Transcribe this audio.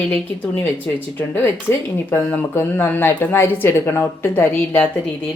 ഇതിലേക്ക് തുണി വെച്ചിട്ടുണ്ട്. വെച്ച് ഇനിയിപ്പം നമുക്കൊന്ന് നന്നായിട്ടൊന്ന് അരിച്ചെടുക്കണം, ഒട്ടും തരിയില്ലാത്ത രീതിയിൽ.